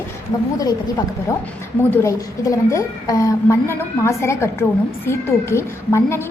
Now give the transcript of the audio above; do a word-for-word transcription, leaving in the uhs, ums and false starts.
நம்ம மூதுரை பற்றி பார்க்க போகிறோம். மூதுரை இதில் வந்து அஹ், மன்னனும் மாசற கற்றோனும் சீர்தூக்கின் மன்னனின்.